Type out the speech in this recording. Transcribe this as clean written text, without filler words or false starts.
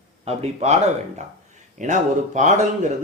அப்படி பாட வேண்டாம். ஏன்னா ஒரு பாடல்ங்கிறது